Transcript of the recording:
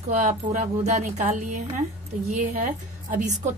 को आप पूरा गूदा निकाल लिए हैं, तो ये है। अब इसको।